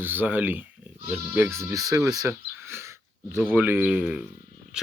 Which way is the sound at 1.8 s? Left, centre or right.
Right.